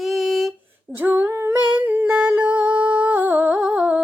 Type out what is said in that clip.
ಝುಮ್ಮೆನ್ನಲು.